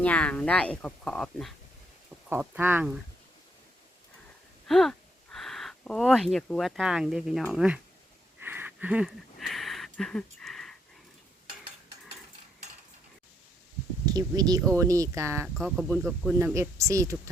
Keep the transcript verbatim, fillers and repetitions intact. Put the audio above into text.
ย่างได้ขอบขอบๆนะ ขอบขอบทางนะ ฮะ โอ้ยอย่ากลัวทางเด้อพี่น้องเอ้ย คลิปวิดีโอนี่กะขอขอบคุณขอบคุณนำ FC ทุก